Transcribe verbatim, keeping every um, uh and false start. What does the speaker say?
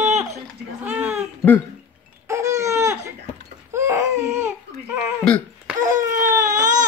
B. B.